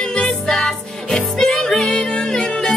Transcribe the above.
In the stars, it's been written in the